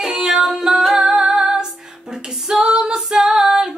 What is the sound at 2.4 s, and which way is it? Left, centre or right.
Female singing, centre.